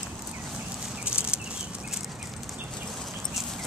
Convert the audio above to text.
(no speech)